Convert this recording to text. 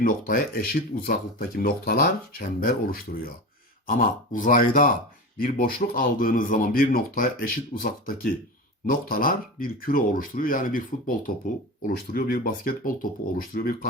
Noktaya eşit uzaklıktaki noktalar çember oluşturuyor. Ama uzayda bir boşluk aldığınız zaman bir noktaya eşit uzaklıktaki noktalar bir küre oluşturuyor. Yani bir futbol topu oluşturuyor, bir basketbol topu oluşturuyor, bir